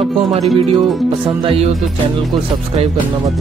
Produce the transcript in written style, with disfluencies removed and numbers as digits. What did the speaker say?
आपको हमारी वीडियो पसंद आई हो तो चैनल को सब्सक्राइब करना मत।